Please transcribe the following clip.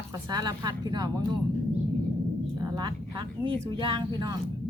ก็สารพัดพี่น้องเบิ่งดู สลัดผักมีสุอย่างพี่น้อง